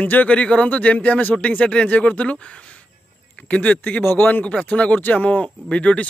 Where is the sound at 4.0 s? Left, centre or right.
Left.